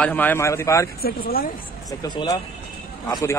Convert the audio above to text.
आज हम आए मायावती पार्क सेक्टर 16 में, सेक्टर 16। आपको दिखा।